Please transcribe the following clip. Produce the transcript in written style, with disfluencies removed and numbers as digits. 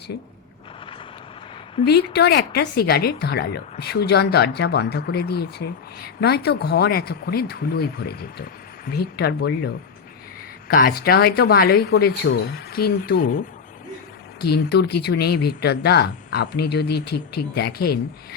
Victor একটা cigarette ধরালো। Sujan দরজা বন্ধ করে দিয়েছে, নয়তো ঘর এতক্ষণে ধুলোয় ভরে যেত। ভিক্টর বলল, কাজটা হয়তো ভালোই করেছো, কিন্তু। কিন্তুর কিছু নেই ভিক্টর দা, আপনি যদি ঠিক ঠিক দেখেন।